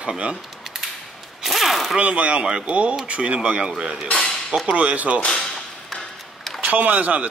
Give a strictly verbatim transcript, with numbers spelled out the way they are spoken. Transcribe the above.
하면 흐르는 방향 말고 조이는 방향으로 해야 돼요. 거꾸로 해서 처음 하는 사람들.